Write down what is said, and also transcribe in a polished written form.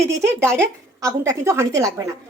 দিয়েছি, ডাইরেক্ট আগুনটা কিন্তু হাঁড়িতে লাগবে না।